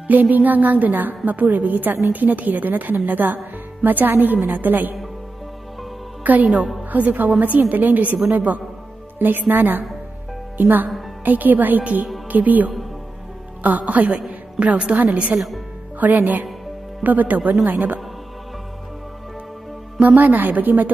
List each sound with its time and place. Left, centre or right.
0.1 s a woman's voice: right
6.2 s a woman's voice: right
15.3 s a woman's voice: centre
16.0 s a woman's voice: right
20.0 s a woman's voice: right